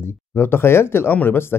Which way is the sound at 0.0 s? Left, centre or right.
Left.